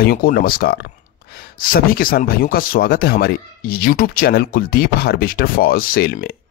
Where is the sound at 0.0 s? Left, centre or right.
Left.